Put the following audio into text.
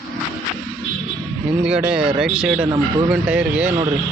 ಹಿಂದ್ಗಡೆ right side ನಮ್ಮ ಟ್ಯೂಬಿನ ಟೈರ್ಗೆ ನೋಡ್ರಿ.